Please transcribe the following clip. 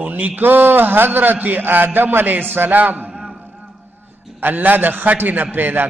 نیکه حضرت آدم علیه السلام الله د خټې نه پیدا.